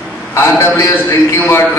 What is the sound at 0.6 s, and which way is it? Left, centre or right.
Speech, left.